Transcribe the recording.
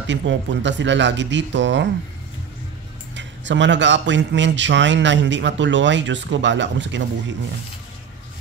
Pumupunta sila lagi dito. Sa mga nag-a-appointment dyan na hindi matuloy, Diyos ko, bahala ko sa kinabuhi niya.